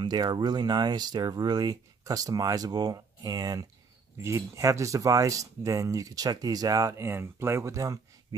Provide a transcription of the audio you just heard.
They are really nice. They're really customizable, and if you have this device, then you can check these out and play with them.